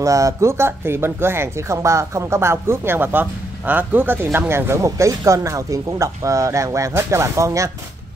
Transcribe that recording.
Cước á, thì bên cửa hàng sẽ không có bao cước nha bà con. Cước á, thì 5.500 một ký, kênh nào thì cũng đọc đàng hoàng hết cho bà con nha.